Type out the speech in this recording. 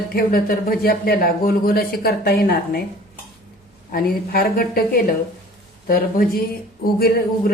ठेवलं तर भजी आपल्याला गोल गोल अशी करता येणार नाही आणि फार घट्ट केलं तर भजी.